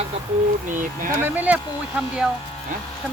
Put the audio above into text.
กระปูหนีบนะ ทำไมไม่เรียกปูคำเดียว ฮะ